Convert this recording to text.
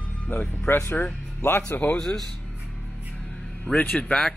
Another compressor, lots of hoses, Ridgid back.